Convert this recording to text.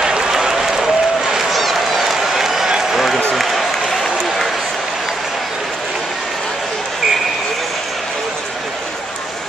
Jorgensen.